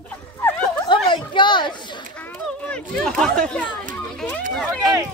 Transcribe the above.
Oh my gosh! Oh my gosh! Okay.